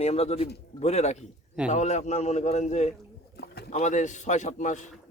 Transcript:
আমরা যদি ভরে রাখি তাহলে আপনার মনে করেন যে আমাদের 6-7 মাস।